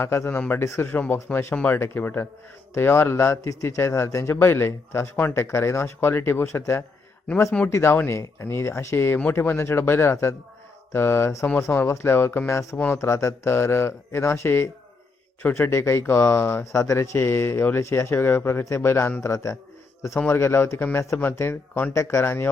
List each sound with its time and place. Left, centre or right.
0.0 s a man's voice: left
0.3 s a man's voice: left
12.9 s speech: left
16.7 s a man's voice: left
20.1 s a man's voice: left
20.4 s speech: left
21.9 s speech: left